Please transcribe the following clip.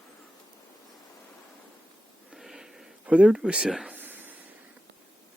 Подивлюся.